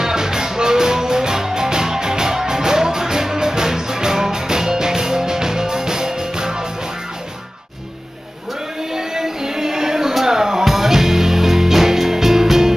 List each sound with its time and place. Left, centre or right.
0.0 s music: centre
8.9 s music: centre